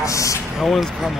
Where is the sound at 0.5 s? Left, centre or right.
Centre.